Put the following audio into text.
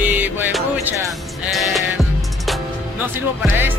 Y pues pucha, no sirvo para esto.